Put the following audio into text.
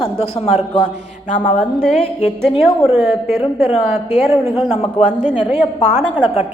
சந்தோஷமாக இருக்கும். நாம் வந்து எத்தனையோ ஒரு பெரும் பெரும் பேரழிவுகள் நமக்கு வந்து நிறைய பாடங்களை.